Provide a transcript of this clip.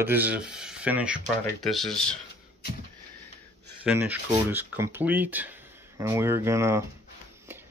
This is a finished product. This is finished coat is complete, and we're gonna